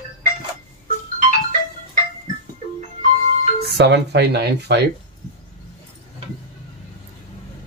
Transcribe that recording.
7595.